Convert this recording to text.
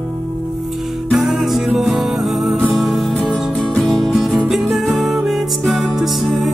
As it was. You know it's not the same.